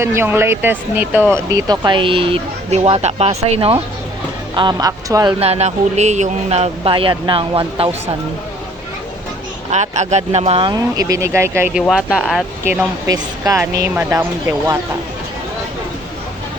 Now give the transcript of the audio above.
Yung latest nito dito kay Diwata Pasay, no? Actual na nahuli yung nagbayad ng 1,000. At agad namang ibinigay kay Diwata at kinumpiska ni Madam Diwata.